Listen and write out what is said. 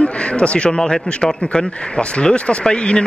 Dass Sie schon mal hätten starten können. Was löst das bei Ihnen